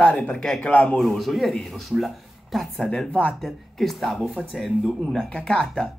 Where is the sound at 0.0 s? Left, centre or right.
Left.